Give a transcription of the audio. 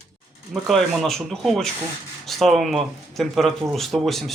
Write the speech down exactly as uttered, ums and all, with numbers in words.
Вмикаємо нашу духовочку, ставимо температуру сто вісімдесят.